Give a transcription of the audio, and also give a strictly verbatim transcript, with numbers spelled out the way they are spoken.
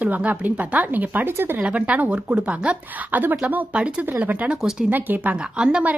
சொல்லுவாங்க அப்படின்னு பார்த்தா, நீங்கள் படிச்சது ரெலவெண்ட்டான ஒர்க் கொடுப்பாங்க. அது மட்டும் இல்லாமல் படிச்சது ரெலவெண்ட்டான கொஸ்டின் தான் கேட்பாங்க. அந்த மாதிரி.